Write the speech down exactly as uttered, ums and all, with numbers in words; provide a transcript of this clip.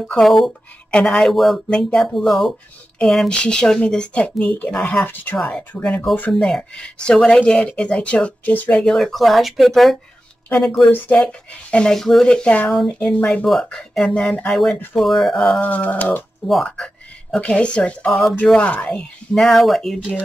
Cope, and I will link that below. And she showed me this technique, and I have to try it. We're gonna go from there. So what I did is I took just regular collage paper and a glue stick, and I glued it down in my book, and then I went for a walk. Okay, so it's all dry. Now what you do